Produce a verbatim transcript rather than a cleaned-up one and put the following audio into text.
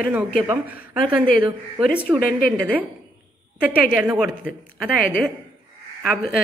നോക്കിയപ്പം അവർക്ക് എന്ത് ചെയ്തു? ഒരു സ്റ്റുഡൻറ്റിന്റെത് തെറ്റായിട്ടായിരുന്നു കൊടുത്തത്. അതായത്.